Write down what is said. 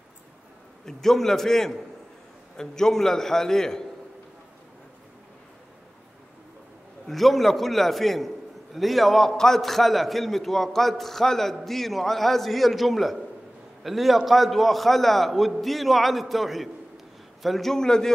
الجملة فين؟ الجملة الحالية، الجملة كلها فين؟ اللي هي وقد خلا، كلمة وقد خلا الدين، هذه هي الجملة اللي هي قد وخلا والدين عن التوحيد. فالجملة دي.